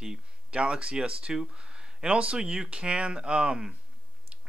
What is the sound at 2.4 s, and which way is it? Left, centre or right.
Speech, right.